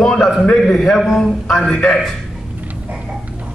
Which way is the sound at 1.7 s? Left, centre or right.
Left.